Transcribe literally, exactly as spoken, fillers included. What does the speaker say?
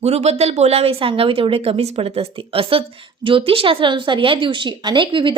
गुरुबद्दल बोलावे सांगावे तेवढे कमीच पडत असते. असंच ज्योतिषशास्त्रानुसार या दिवशी अनेक विविध.